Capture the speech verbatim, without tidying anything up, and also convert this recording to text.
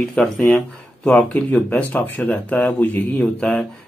करते हैं तो आपके लिए बेस्ट ऑप्शन रहता है वो यही होता है।